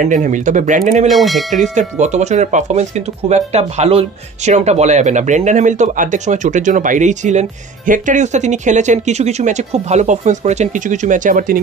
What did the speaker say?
Brandon Hamill. তবে Brandon Hamill এবং hectare ইউস্তের গত বছরের পারফরমেন্স কিন্তু খুব একটা ভালো সেরকমটা বলা যাবে না। ব্র্যান্ডন হ্যামিল তো অর্ধেক সময় চোটের জন্য বাইরেই ছিলেন। হেক্টর ইউস্তে তিনি খেলেছেন, কিছু কিছু ম্যাচে খুব ভালো পারফরমেন্স করেছেন, কিছু কিছু ম্যাচে আবার তিনি